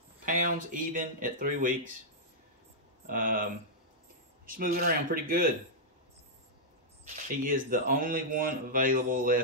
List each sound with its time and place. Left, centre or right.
0.2 s speech: right
3.1 s speech: right
4.6 s speech: right
7.4 s speech: right